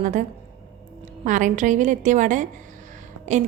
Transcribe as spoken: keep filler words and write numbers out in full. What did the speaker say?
Marine ഡ്രൈവിലെത്തിയ പാടെ.